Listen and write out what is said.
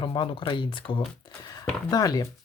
Роман українського. Далі.